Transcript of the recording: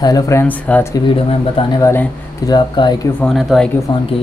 Hello friends, आज की video में हम बताने वाले हैं कि जो आपका iQOO phone है तो iQOO phone की।